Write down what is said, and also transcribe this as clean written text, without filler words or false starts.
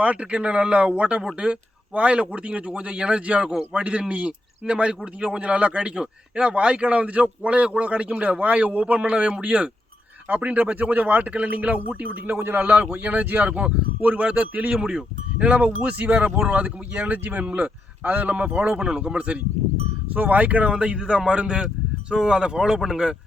Water கேனை நல்லா ஓட்டை போட்டு வாயில் கொடுத்தீங்கன்னு வச்சுக்கோங்க, கொஞ்சம் எனர்ஜியாக இருக்கும். வடி தண்ணி இந்த மாதிரி கொடுத்தீங்கன்னா கொஞ்சம் நல்லா கடிக்கும். ஏன்னா வாய்க்கணை வந்துச்சுன்னா கொலையை கூட கடிக்க முடியாது, வாயை ஓப்பன் பண்ணவே முடியாது. அப்படின்ற பட்சம் கொஞ்சம் வாட்டர் கேனை நீங்களாக ஊட்டி விட்டிங்கன்னா கொஞ்சம் நல்லாயிருக்கும், எனர்ஜியாக இருக்கும், ஒரு வாரத்தை தெளிய முடியும். ஏன்னா நம்ம ஊசி வேறு போடுறோம், அதுக்கு எனர்ஜி வேணும்ல, அதை நம்ம ஃபாலோ பண்ணணும் கம்பல்சரி. ஸோ வாய்க்கணை வந்தால் இதுதான் மருந்து. ஸோ அதை ஃபாலோ பண்ணுங்கள்.